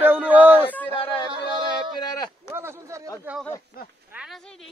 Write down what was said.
आउनुहोस्।